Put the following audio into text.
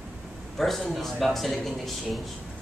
Person list box, select index change.